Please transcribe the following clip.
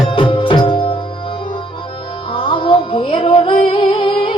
આવો ઘેરો રે.